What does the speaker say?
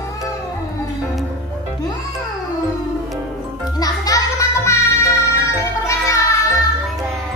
Enak sekali teman-teman permennya.